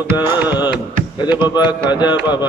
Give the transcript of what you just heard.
গান, খাজা বাবা খাজা বাবা।